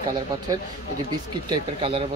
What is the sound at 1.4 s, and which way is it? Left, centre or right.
Speech, right.